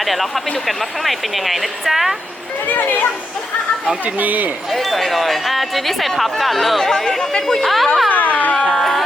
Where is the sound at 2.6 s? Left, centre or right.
Left.